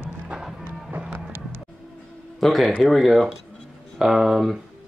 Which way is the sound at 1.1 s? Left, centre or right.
Right.